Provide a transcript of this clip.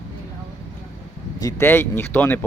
Дітей ніхто не